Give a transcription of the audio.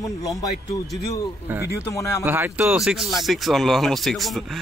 লম্বা একটু, যদিও ভিডিওতে মনে হয় আমার হাইট তো 6 6, অলমোস্ট 6।